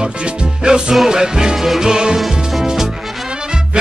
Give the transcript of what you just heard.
Eu sou é tricolor.